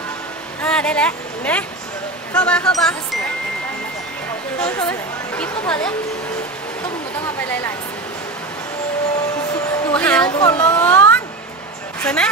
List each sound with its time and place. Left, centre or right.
0.6 s speech: centre
4.6 s speech: centre
9.9 s speech: centre
10.2 s speech: centre